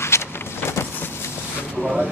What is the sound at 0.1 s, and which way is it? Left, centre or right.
Vehicle, left.